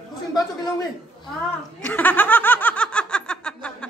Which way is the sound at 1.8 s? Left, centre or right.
Centre.